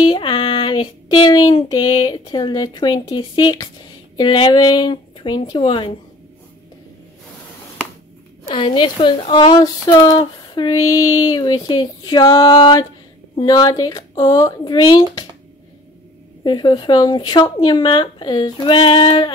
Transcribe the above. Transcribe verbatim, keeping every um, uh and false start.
And it's still in date till the twenty-sixth, eleven, twenty-one. And this was also free, which is George Nordic Oat Drink, which was from Shop Your Map as well.